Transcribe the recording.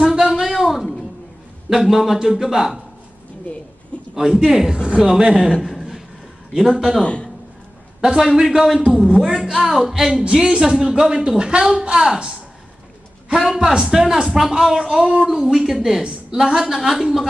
Hanggang ngayon. Nagmamature ka ba? Hindi. Oh, hindi. Amen. Yun ang tanong. That's why we're going to work out and Jesus will going to help us. Help us, turn us from our own wickedness. Lahat ng ating mga